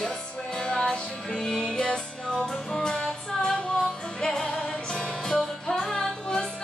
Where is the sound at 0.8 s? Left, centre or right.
Centre.